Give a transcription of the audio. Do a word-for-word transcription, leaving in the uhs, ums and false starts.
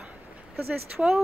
Because there's twelve.